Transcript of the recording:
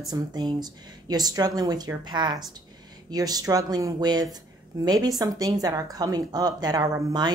Some things. You're struggling with your past. You're struggling with maybe some things that are coming up that are reminding